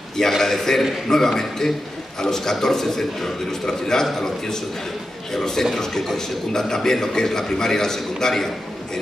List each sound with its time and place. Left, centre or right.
0.4 s a man's voice: centre
5.6 s a man's voice: centre